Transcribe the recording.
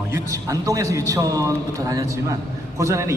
안동에서 유치원부터 다녔지만 그전에는.